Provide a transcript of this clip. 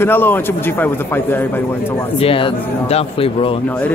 Canelo and Triple G fight was the fight that everybody wanted to watch. Yeah, definitely, bro. You know, it